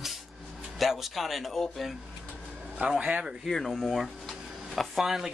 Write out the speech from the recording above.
That was kind of in the open. I don't have it here no more. I finally